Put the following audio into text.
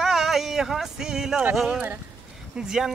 हँसिलो। ज्यान।